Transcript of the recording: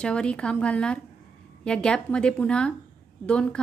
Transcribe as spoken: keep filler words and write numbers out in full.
त्याच्यावरही खांब घालणार. या गॅपमध्ये पुन्हा दोन खांब.